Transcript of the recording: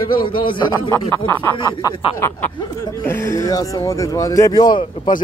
Debelog dolazi jedan drugi po kiriji. Jer ja sam ovde 20. Tebi ovo, pazi,